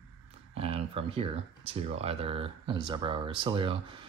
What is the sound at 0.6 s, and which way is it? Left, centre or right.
Speech, centre.